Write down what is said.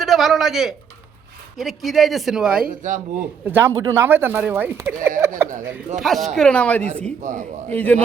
এটা ভালো লাগে। এটা কি দিয়েছেন ভাই? জাম্বু। জাম্বুটো নামাইতেন না রে ভাই, ঠাস করে নামাই দিছি এই জন্য।